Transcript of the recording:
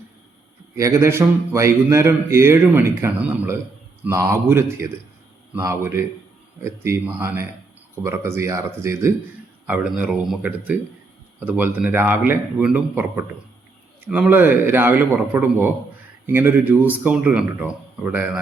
ഏകദേശം വൈകുന്നേരം 7 മണിക്കാണ് നമ്മൾ നാഗൂരെത്തിയത്. നാഗൂര് എത്തി മഹാനെ ഖബറൊക്കെ സിയാറത്ത് ചെയ്ത് അവിടുന്ന് റൂമൊക്കെ എടുത്ത് അതുപോലെ തന്നെ രാവിലെ വീണ്ടും പുറപ്പെട്ടു. നമ്മൾ രാവിലെ പുറപ്പെടുമ്പോൾ ഇങ്ങനൊരു ജ്യൂസ് കൗണ്ടർ കണ്ടിട്ടോ. ഇവിടെ.